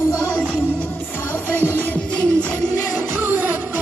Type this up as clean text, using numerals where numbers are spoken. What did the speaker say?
സാഫല്യത്തിൻ ജന്നത്തുറപ്പാ.